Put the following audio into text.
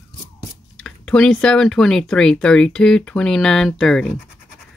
27, 23, 32, 29, 30.